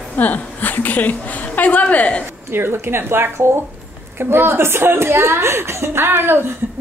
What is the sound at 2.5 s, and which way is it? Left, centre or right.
A woman's voice, right.